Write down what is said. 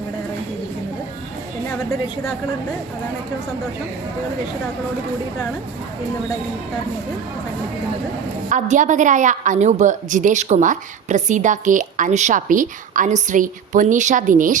ഇവിടെ അറേഞ്ച് ചെയ്തിരിക്കുന്നത്. പിന്നെ അവരുടെ രക്ഷിതാക്കളുണ്ട്. അതാണ് ഏറ്റവും സന്തോഷം. കുട്ടികൾ രക്ഷിതാക്കളോട് കൂടിയിട്ടാണ് ഇന്നിവിടെ ഈ ഇഫ്താർ മീറ്റ് സംഘടിപ്പിക്കുന്നത്. അധ്യാപകരായ അനൂപ്, ജിതേഷ് കുമാർ, പ്രസീത കെ, അനുഷ പി, അനുശ്രീ, പൊന്നീഷ ദിനേശ്.